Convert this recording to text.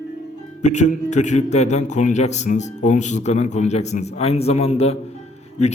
Bütün kötülüklerden korunacaksınız, olumsuzluklardan korunacaksınız. Aynı zamanda Yüce